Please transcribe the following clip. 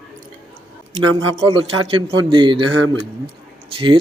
น้ำเขาก็รสชาติเข้มข้นดีนะฮะ เหมือนชีส